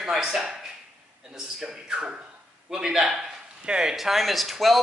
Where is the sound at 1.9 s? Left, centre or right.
Right.